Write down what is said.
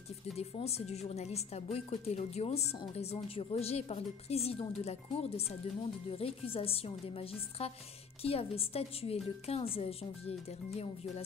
De défense du journaliste a boycotté l'audience en raison du rejet par le président de la Cour de sa demande de récusation des magistrats qui avaient statué le 15 janvier dernier en violation.